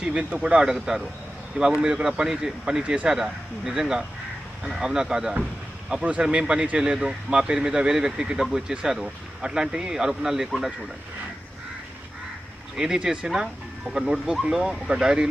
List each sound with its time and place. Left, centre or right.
0.0 s speech: centre
12.7 s speech: centre